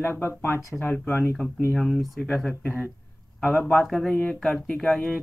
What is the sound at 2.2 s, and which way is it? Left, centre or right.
Speech, left.